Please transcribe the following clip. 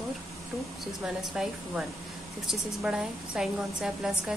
4 2 6 - 5 1, 66 बड़ा है, साइन कौन सा है, प्लस का।